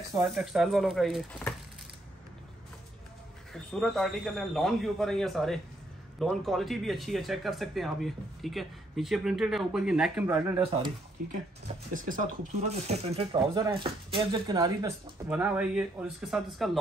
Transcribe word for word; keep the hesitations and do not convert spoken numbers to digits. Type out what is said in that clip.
Textile वालों का ये खूबसूरत आर्टिकल है, लॉन के ऊपर है ये सारे। लॉन क्वालिटी भी अच्छी है, चेक कर सकते हैं आप ये, ठीक है। नीचे प्रिंटेड है, ऊपर ये नेक एम्ब्रॉयडर्ड है सारी, ठीक है। इसके साथ खूबसूरत इसके प्रिंटेड ट्राउजर हैं, एयर किनारी पे बना हुआ है ये, और इसके साथ इसका।